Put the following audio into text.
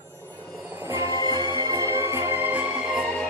(no speech)